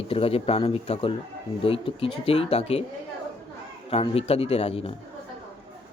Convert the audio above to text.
দৈত্যের কাছে প্রাণ ভিক্ষা করলো, দৈত্য কিছুতেই তাকে প্রাণ ভিক্ষা দিতে রাজি নয়।